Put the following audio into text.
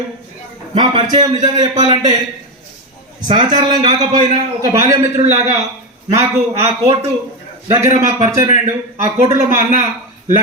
మా పరిచయం నిజంగా చెప్పాలంటే సహచరులం కాకపోయినా ఒక బాల్యమిత్రుల్లాగా మాకు ఆ కోర్టు దగ్గర మాకు పరిచయం అయ్యిండు. ఆ కోర్టులో మా అన్న.